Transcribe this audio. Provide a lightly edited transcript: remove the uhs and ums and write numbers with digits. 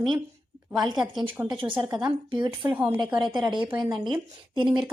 వాళ్ళకి అతికించుకుంటే చూసారు కదా, beautiful home decor అయితే రెడీ అయిపోయిందండి. దీన్ని మీరు.